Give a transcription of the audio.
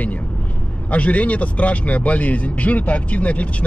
Ожирение – это страшная болезнь. Жир – это активная клеточная